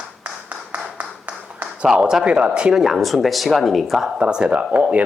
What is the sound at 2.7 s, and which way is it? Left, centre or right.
Speech, centre.